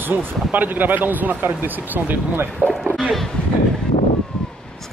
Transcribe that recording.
Zoom, para de gravar e dá um zoom na cara de decepção dele, moleque.